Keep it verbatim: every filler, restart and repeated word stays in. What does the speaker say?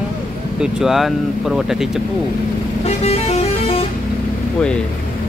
Tujuan Purwodadi Cepu. Wih.